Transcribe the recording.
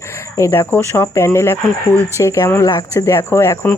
এই দেখো সব প্যান্ডেল এখন খুলছে, কেমন লাগছে দেখো এখন।